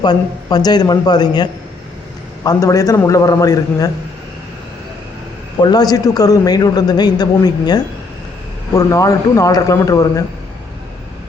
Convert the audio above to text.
பஞ்சாயத்து மண் பாதைங்க. அந்த வழியாக தான் நம்ம உள்ளே வர்ற மாதிரி இருக்குங்க. பொள்ளாச்சி டு கரூர் மெயின் ரோட்லேருந்துங்க இந்த பூமிக்குங்க ஒரு 4 to 4.5 kilometre வருங்க.